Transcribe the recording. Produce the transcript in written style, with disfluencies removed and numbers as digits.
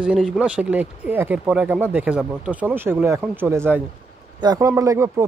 জিনিসগুলো সেগুলো একের পর এক আমরা দেখে যাব। তো চলো সেগুলো এখন চলে যাই। এখন আমরা লিখব।